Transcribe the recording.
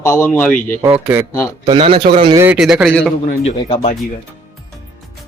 પાવાનું આવી જાય. હા. તો નાના છોકરાની વેરાયટી દેખાડી જતો. છોકરાને જો એક આ બાજીગર.